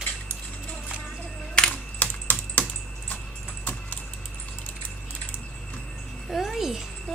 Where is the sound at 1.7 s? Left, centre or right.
Left.